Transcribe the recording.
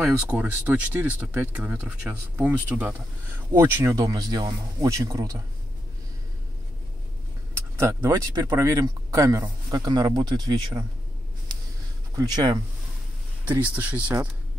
Мою скорость 104-105 км в час. Полностью дата. Очень удобно сделано, очень круто. Так, давайте теперь проверим камеру, как она работает вечером. Включаем 360.